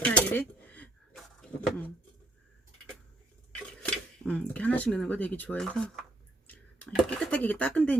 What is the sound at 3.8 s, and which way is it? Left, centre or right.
Speech, centre.